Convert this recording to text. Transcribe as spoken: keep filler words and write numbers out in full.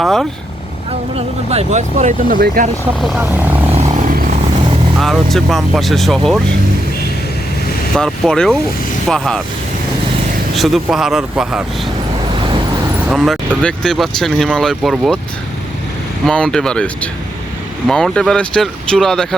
আর ভাই ভয়েস পরে এই জন্য ভাই গাড়ির শব্দ। আর হচ্ছে বাম পাশে শহর, তারপরেও পাহাড়, শুধু পাহাড় আর পাহাড়। আমরা দেখতেই পাচ্ছেন হিমালয় পর্বত, মাউন্ট এভারেস্ট। মাউন্ট এভারেস্টের চূড়া দেখা।